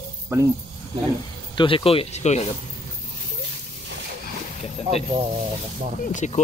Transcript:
Paling Tu siko, siko. Okey, cantik. Siko.